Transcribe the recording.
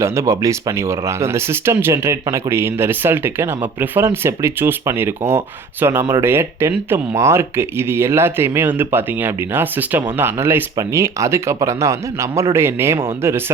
வந்து பப்ளிஷ் பண்ணி விடுறாங்க. அந்த சிஸ்டம் ஜென்ரேட் பண்ணக்கூடிய இந்த ரிசல்ட்டுக்கு நம்ம ப்ரிஃபரன்ஸ் எப்படி சூஸ் பண்ணியிருக்கோம், ஸோ நம்மளுடைய 10th mark இது எல்லாத்தையுமே வந்து பார்த்திங்க அப்படின்னா சிஸ்டம் வந்து அனலைஸ் பண்ணி அதுக்கப்புறம் தான் வந்து நம்மளுடைய நேமை வந்து.